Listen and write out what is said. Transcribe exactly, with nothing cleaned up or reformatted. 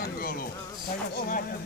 Angolo.